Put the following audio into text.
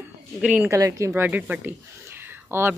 Green colour की embroidered पट्टी। और।